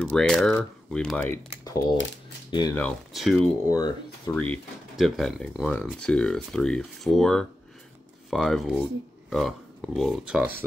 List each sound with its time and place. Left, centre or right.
0.0 s speech: centre
1.6 s a sound: centre
2.5 s speech: centre
2.8 s speech: centre
3.6 s speech: centre
4.4 s speech: centre